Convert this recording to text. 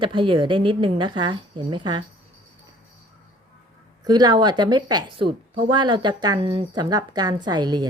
จะเพเยอได้นิดนึงนะคะ เห็นไหมคะ คือเราอ่ะจะไม่แปะสุด เพราะว่าเราจะกันสำหรับการใส่เหรียญ